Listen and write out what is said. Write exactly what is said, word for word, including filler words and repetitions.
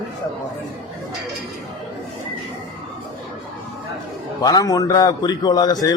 பணம் ஒன்றா குறிக்கோளாக செயல்.